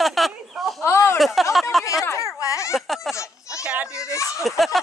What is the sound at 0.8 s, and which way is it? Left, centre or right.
Speech, left.